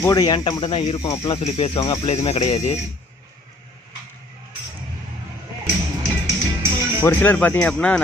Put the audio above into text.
Board என்கிட்ட மட்டும் தான் இருக்கும் அப்படிலாம் சொல்லி பேசுவாங்க. அப்படிலாம் எதுவுமே கிடையாது. ஒரு சிலர் பார்த்தீங்க அப்படின்னா.